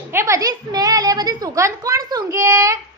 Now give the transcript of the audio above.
એ બધી સ્મેલ, એ બધી સુગંધ કોણ સૂંઘે?